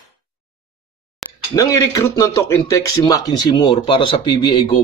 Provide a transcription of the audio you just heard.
Nang i-recruit ng Talk 'N Text si McKenzie Moore para sa PBA Go.